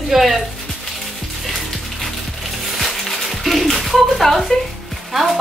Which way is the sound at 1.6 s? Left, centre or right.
Centre.